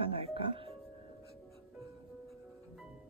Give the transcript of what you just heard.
할까?